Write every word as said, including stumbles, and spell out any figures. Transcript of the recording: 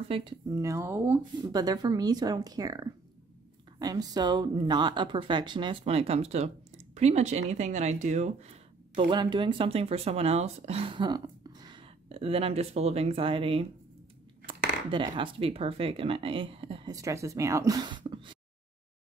Perfect? No, but they're for me, so I don't care. I am so not a perfectionist when it comes to pretty much anything that I do, but when I'm doing something for someone else, then I'm just full of anxiety that it has to be perfect, and I, it stresses me out.